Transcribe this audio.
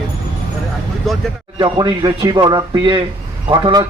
যখনই গেছি বা ওনার পিএ ঘটনা।